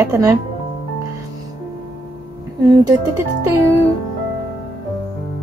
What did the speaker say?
Né?